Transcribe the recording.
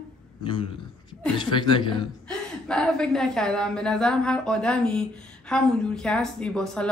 نمی‌دونم، بهش فکر نکردم. من فکر نکردم. به نظرم هر آدمی همونجور که هستی با.